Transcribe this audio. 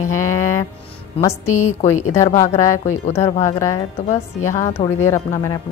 हैं मस्ती, कोई इधर भाग रहा है, कोई उधर भाग रहा है। तो बस यहाँ थोड़ी देर अपना मैंने अपना।